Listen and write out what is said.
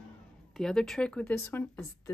The other trick with this one is